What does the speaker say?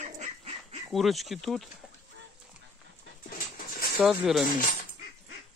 Курочки тут с адлерами.